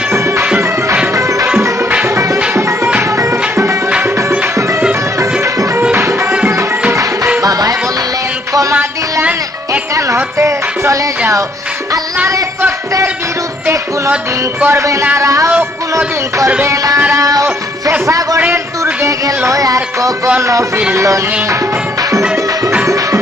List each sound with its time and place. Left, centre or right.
0.1 s music: right
5.2 s music: right
7.4 s music: right
10.1 s music: right
14.7 s music: right
16.6 s music: right
18.0 s speech: right
19.0 s music: right
20.3 s music: right